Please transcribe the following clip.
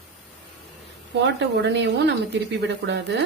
போட்ட உடனேவும் நம்ம திருப்பி விடக்கூடாது.